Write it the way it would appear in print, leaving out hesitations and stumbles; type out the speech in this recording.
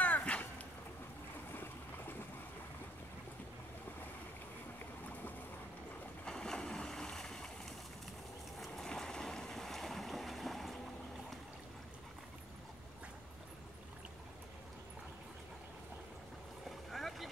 I hope you